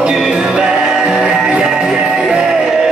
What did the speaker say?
Güven.